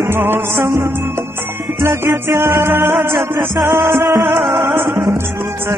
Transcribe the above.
मौसम लगे प्यारा जग सारा। छू।